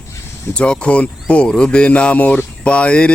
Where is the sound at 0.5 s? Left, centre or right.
Centre.